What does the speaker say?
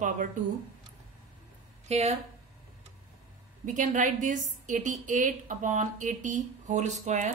Power 2. Here we can write this 88 upon 80 whole square.